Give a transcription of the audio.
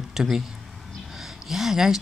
To be. Yeah, guys.